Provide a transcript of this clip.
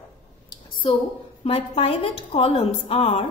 So my pivot columns are